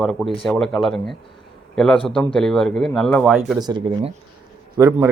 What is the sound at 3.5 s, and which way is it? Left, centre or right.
A man's voice, centre.